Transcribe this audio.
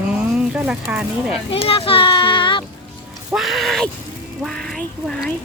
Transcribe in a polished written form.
ก็ราคานี้แหละ นี่นะครับ วายวายวาย